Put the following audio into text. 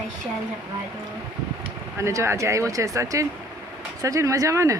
અને જો આજે આવ્યો છે સચિન. સચિન, મજામાં ને?